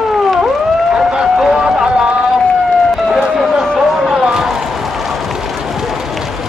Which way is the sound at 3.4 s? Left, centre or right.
Centre.